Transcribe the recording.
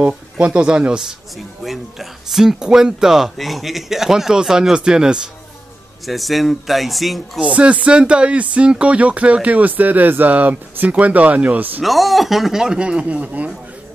¿Cuántos años? 50. 50. ¿Cuántos años tienes? 65. 65, yo creo que usted es 50 años. No, no, no, no, no.